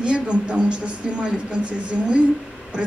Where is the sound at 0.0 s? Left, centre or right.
Right.